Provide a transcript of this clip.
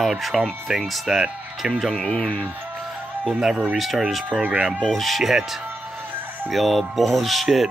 Trump thinks that Kim Jong-un will never restart his program. Bullshit. Yo, bullshit.